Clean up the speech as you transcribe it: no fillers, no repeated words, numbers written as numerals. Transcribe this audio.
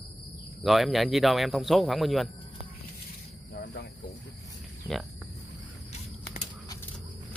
Rồi em nhờ anh Di đo em thông số khoảng bao nhiêu anh? Rồi em cho ngày cũ. Dạ.